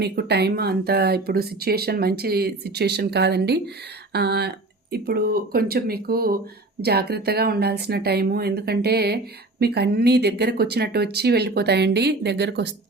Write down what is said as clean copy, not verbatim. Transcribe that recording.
మీకు టైం అంత ఇప్పుడు సిచ్యుయేషన్ మంచి సిచ్యుయేషన్ కాదండి. ఇప్పుడు కొంచెం మీకు జాగ్రత్తగా ఉండాల్సిన టైము. ఎందుకంటే మీకు అన్నీ దగ్గరకు వచ్చినట్టు వచ్చి వెళ్ళిపోతాయండి. దగ్గరకు.